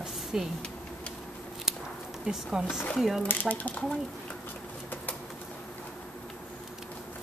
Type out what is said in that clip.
See, it's going to still look like a point.